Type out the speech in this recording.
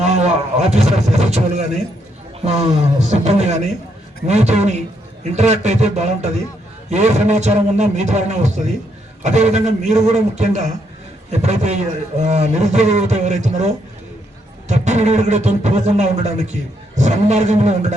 మా ఆఫీసర్స్ ఎస్హెచ్ఓలు కానీ మా సిబ్బంది కానీ మీతోని ఇంటరాక్ట్ అయితే బాగుంటుంది. ఏ సమాచారం ఉన్నా మీ ద్వారానే వస్తుంది. అదేవిధంగా మీరు కూడా ముఖ్యంగా ఎప్పుడైతే నిరుద్యోగ యువత ఎవరైతున్నారో తప్పు నడవడికలతో పోకుండా ఉండడానికి, సన్మార్గంలో ఉండడానికి.